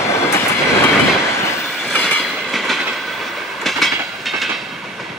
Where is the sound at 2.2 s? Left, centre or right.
Centre.